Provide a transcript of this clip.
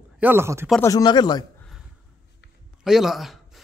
يلا خوتي بارطاجوا لنا غير live. يلا.